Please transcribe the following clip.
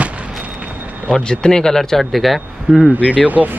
और जितने colour chart दिखाए वीडियो को।